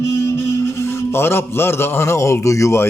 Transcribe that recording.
Araplar da ana oldu yuvaya.